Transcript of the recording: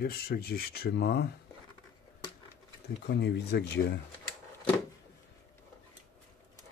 Jeszcze gdzieś trzyma, tylko nie widzę gdzie.